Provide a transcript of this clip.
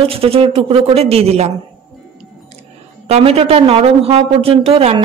ছোট ছোট টুকরো করে দিয়ে দিলাম। টমেটোটা নরম হওয়া পর্যন্ত রান্না।